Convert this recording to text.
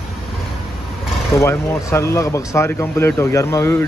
तो भाई मोटरसाइकिल लगभग सारी कंप्लीट हो गई यार। मैं।